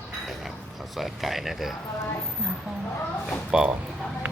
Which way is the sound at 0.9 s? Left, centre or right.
Centre.